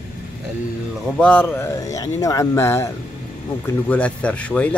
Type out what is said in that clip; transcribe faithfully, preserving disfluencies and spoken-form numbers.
الغبار يعني نوعا ما ممكن نقول أثر شوي.